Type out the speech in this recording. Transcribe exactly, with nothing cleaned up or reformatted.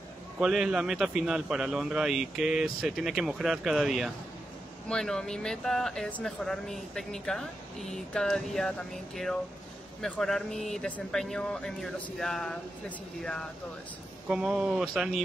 ¿Cuál es la meta final para Alondra y qué se tiene que mejorar cada día? Bueno, mi meta es mejorar mi técnica y cada día también quiero mejorar mi desempeño en mi velocidad, flexibilidad, todo eso. ¿Cómo está el nivel?